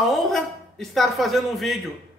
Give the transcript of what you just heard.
Honra estar fazendo um vídeo.